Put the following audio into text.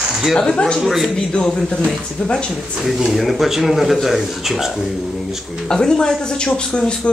Є А ви бачили прокуратура, це відео в інтернеті? Ви бачили це? Ні, я не бачу, не наглядаю за Чопською міською. А ви не маєте за Чопською міською